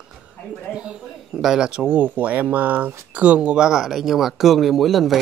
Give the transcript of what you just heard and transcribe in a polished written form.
Đây là chỗ ngủ của em Cương của bác ạ. Đấy, nhưng mà Cương thì mỗi lần về.